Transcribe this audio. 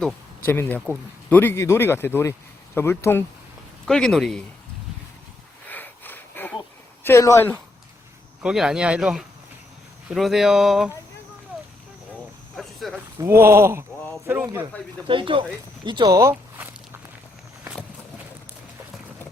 또 재밌네요. 꼭 놀이 같아, 놀이. 자, 물통 끌기 놀이. 쟤 일로 와, 일로. 거긴 아니야, 일로 와. 이리 오세요. 갈 수 있어요, 갈 수 있어요. 우와. 새로운 길. 자, 이쪽. 이쪽.